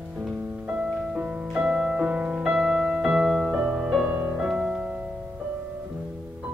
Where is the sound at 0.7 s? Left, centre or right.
Centre.